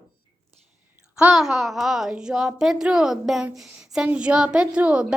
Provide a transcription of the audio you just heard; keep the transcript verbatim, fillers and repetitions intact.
Ha ha ha, Joao Pedro ben sen Joao Pedro ben.